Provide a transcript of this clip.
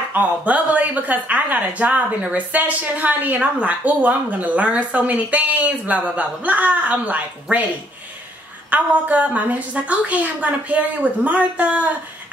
All bubbly because I got a job in the recession, honey, and I'm like, oh, I'm gonna learn so many things, blah, blah, blah, blah, blah. I'm like ready. I walk up, my manager's like, okay, I'm gonna pair you with Martha.